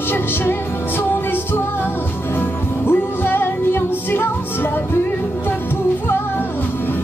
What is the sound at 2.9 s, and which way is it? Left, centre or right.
Music, left.